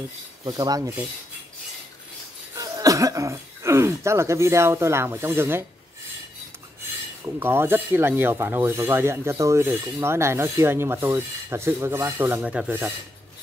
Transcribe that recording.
Với các bác như thế. Chắc là cái video tôi làm ở trong rừng ấy cũng có rất là nhiều phản hồi và gọi điện cho tôi để cũng nói này nói kia, nhưng mà tôi thật sự với các bác, tôi là người thật việc thật.